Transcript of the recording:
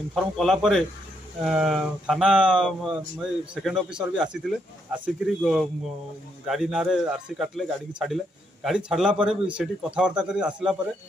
Inform କଲା ପରେ ଥାନା ସେକେଣ୍ଡ ଅଫିସର ବି ଆସିଥିଲେ। ଆସିକିରି ଗାଡ଼ି ନାଁରେ ଆରସି କାଟିଲେ, ଗାଡ଼ିକି ଛାଡ଼ିଲେ। ଗାଡ଼ି ଛାଡ଼ିଲା ପରେ ବି ସେଠି କଥାବାର୍ତ୍ତା କରି ଆସିଲା ପରେ।